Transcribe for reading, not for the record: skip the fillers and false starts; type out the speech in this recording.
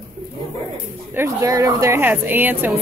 There's dirt over there. It has ants and